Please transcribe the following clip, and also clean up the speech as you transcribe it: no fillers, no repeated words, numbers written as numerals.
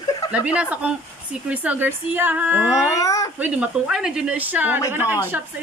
Labi na sa kong si Crystal Garcia, ha. Ah! Uy, dumatuay na dyan na siya. Oh my God. Nagana kay shop sa.